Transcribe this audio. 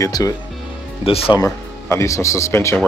Get to it this summer. I need some suspension work.